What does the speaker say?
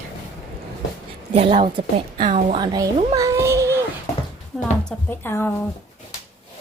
เดี๋ยวเราจะไปเอาอะไรรู้ไหม เราจะไปเอา